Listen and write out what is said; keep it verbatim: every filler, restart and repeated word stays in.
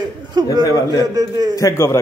हमरा रोटियां दे दे। फेंक गोबरा।